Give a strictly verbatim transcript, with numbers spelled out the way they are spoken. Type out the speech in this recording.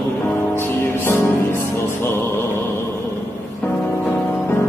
지을 수 있어서.